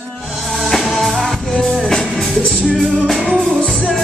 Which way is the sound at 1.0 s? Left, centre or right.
Centre.